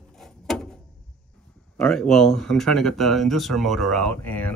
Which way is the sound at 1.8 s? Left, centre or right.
Centre.